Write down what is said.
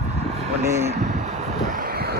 উনি।